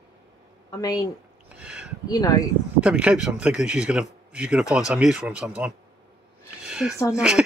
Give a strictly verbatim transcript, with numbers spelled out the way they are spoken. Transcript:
I mean, you know. Debbie keeps them thinking she's gonna she's gonna find some use for them sometime. Yes, I know.